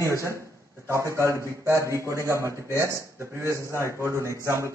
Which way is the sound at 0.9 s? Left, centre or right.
Right.